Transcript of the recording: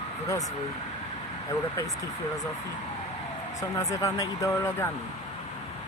W rozwój europejskiej filozofii, są nazywane ideologami.